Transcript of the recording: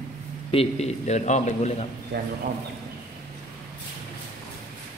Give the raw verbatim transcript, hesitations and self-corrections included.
พี่พี่เดินอ้อมไปนู้นเลยครับ แกนอ้อม